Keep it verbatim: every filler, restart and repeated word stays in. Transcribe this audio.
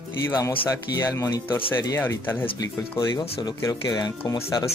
Y vamos aquí al monitor serie. Ahorita les explico el código, solo quiero que vean cómo está.